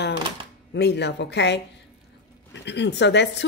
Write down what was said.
meatloaf, okay? So that's 2.